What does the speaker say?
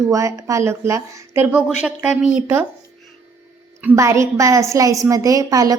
धुवा पालकला. तर बघू शकता मी इथं बारीक स्लाईसमध्ये पालक.